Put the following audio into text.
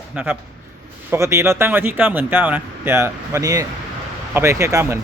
นะครับ ปกติเราตั้งไว้ที่ 99,000นะ แต่วันนี้เอาไปแค่